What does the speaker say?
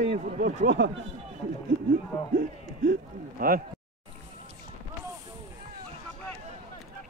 Football throw. Hai.